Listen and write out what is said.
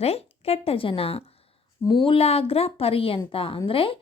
ಕೆಟ್ಟ ಜನ. ಮೂಲಾಗ್ರ ಪರ್ಯಂತ ಅಂದರೆ.